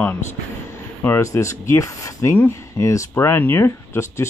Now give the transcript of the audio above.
Whereas this GIF thing is brand new, just